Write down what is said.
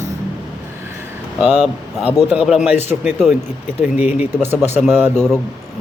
Aabutan ka pa lang may stroke nito. Ito hindi ito basta-basta madurog.